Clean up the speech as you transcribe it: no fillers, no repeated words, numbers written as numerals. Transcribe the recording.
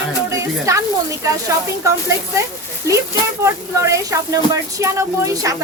Eastern Mallika shopping কমপ্লেক্সে লিফটের fourth ফ্লোরে শপ নম্বর 96।